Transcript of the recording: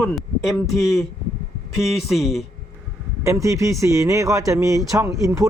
รุ่น MT P4 MTP4 นี่ก็จะมีช่อง Input.